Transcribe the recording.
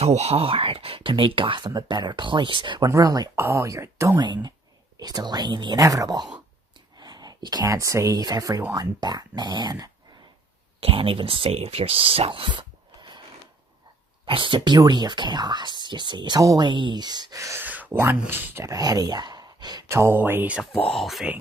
So hard to make Gotham a better place when really all you're doing is delaying the inevitable. You can't save everyone, Batman. Can't even save yourself. That's the beauty of chaos, you see. It's always one step ahead of you. It's always evolving.